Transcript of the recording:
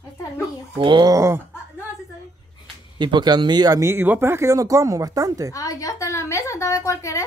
Este es el mío. Oh. Ah, no, así está bien. Y porque a mí, y vos pensás que yo no como bastante. Ah, ya está en la mesa, anda a ver cuál querés.